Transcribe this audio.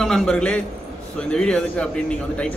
நண்பர்களே, ஸோ இந்த வீடியோ எதுக்கு அப்படின்னு நீங்கள் வந்து டைட்டில்